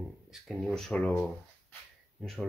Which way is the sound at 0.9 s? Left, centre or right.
Left.